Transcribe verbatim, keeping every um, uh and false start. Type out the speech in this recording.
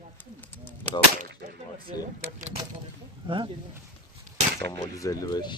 Biraz daha açıyorum aksiyi. Ha? İstanbul yüz elli beş.